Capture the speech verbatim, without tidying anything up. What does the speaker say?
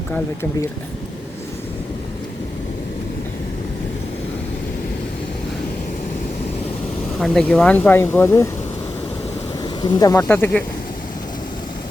கால் வைக்க முடியல. அன்றைக்கு வான் பாயும் போது இந்த மட்டத்துக்கு.